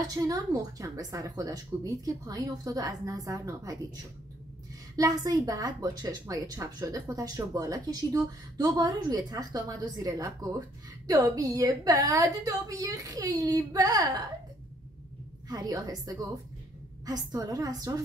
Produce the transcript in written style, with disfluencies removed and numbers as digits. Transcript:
چنان محکم به سر خودش کوبید که پایین افتاد و از نظر ناپدید شد. لحظه بعد با چشمهای چپ شده خودش را بالا کشید و دوباره روی تخت آمد و زیر لب گفت: دابی بد، دابی خیلی بد. هری آهسته گفت: پس تالار اسرار.